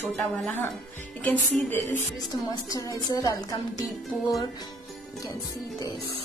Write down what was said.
Chota wala, huh? You can see this. It's the moisturizer. I'll come deeper. You can see this.